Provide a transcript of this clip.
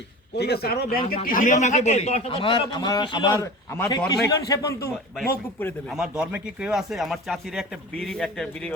ঠিক আছে? কারো ব্যাংকে কৃষি লোন আমি আপনাকে বলি, থাকে, 10,000 টাকা পর্যন্ত কৃষি লোন, সেই আমার ধর্মে কৃষি লোন সে পর্যন্ত মওকুফ করে দেবে। আমার ধর্মে কি কেউ আছে? আমার চাচির একটা বিড়ি।